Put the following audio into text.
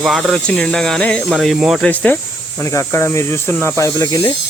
Water వచ్చి నిండగానే మనం ఈ మోటార్ వేస్తే మనకి అక్కడ మీరు చూస్తున్న పైపులకి వెళ్ళి.